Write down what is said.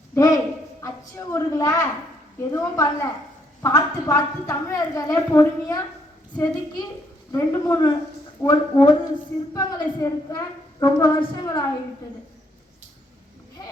டேய், அச்சு உருகல எதுவும் பண்ணல. பார்த்து பார்த்து தமிழர்களே பொறுமையா செதுக்கி ரெண்டு மூணு ஒரு சிற்பங்களை சேர்க்க ரொம்ப வருஷங்கள் ஆகிவிட்டது.